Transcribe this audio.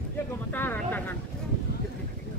Dia gemetaran tangan.